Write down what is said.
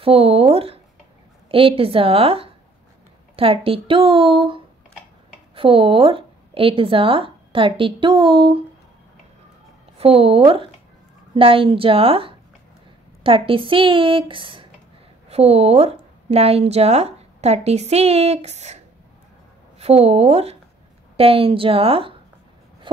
4 8 za 32, 4 8 za 32, 4 9 za 36, 4 9 za 36, 4 10 za.